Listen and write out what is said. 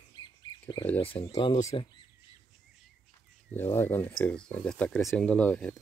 Que vaya acentuándose. Ya va, bueno, ya está creciendo la vegetación.